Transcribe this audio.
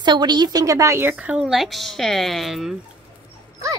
So what do you think about your collection? Good.